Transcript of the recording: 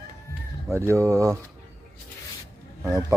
Medyo.